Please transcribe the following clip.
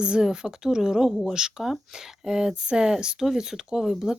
З фактурою рогожка. Це 100%